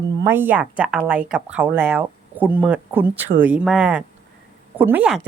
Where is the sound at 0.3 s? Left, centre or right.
Centre.